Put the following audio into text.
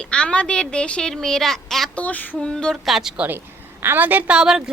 আমাদের দেশের মেয়েরা এত সুন্দর কাজ করে, আমাদের তাও আবার।